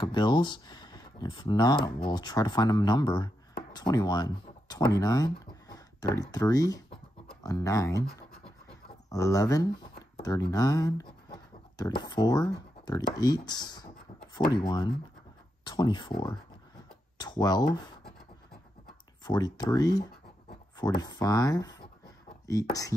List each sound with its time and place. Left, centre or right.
0.0 s speech: centre
9.1 s speech: centre
19.2 s speech: centre